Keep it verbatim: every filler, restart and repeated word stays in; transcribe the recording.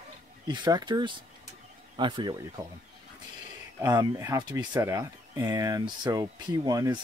Effectors, I forget what you call them, um, have to be set at. And so P one is